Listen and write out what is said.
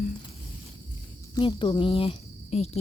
Mienh duqv mingh nyei.